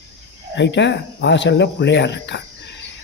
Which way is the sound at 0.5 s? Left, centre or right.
Left.